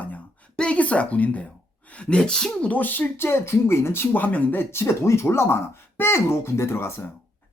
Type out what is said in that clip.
아니야. 백 있어야 군인 돼요. 내 친구도 실제 중국에 있는 친구 한 명인데 집에 돈이 졸라 많아. 백으로 군대 들어갔어요.